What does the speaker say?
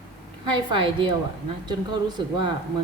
ให้ฝ่ายเดียวอะนะจนเขารู้สึกว่าเหมือน